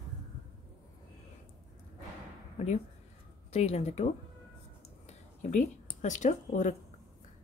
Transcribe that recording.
அப்படியும் 3லேருந்து 2 இப்படி ஃபஸ்ட்டு ஒரு.